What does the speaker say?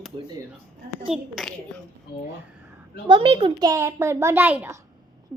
เปิดได้เนาะ อ๋อ บ่มีกุญแจเปิดบ่ได้ดอก